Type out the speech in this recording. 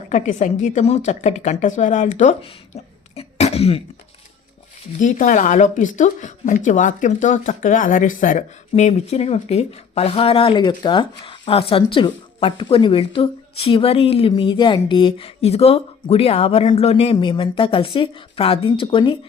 చక్కటి సంగీతము, చక్కటి కంఠస్వరాలతో గీతాలు ఆలోపిస్తూ మంచి వాక్యంతో చక్కగా అలరిస్తారు. మేము ఇచ్చినటువంటి పలహారాల యొక్క ఆ సంచులు పట్టుకొని వెళ్తూ చివరి ఇల్లు మీదే అండి, ఇదిగో గుడి ఆవరణలోనే మేమంతా కలిసి ప్రార్థించుకొని.